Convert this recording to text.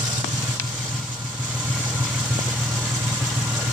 (no speech)